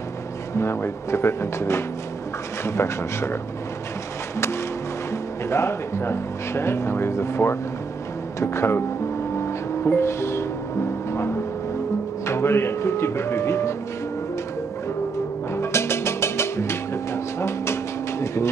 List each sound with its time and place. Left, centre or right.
0.6 s speech: left
5.5 s speech: left
9.8 s music: left
12.3 s speech: left
15.5 s music: left
18.2 s a sound: left